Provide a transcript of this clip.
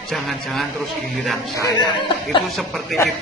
Jangan-jangan terus giliran saya. Itu seperti itu.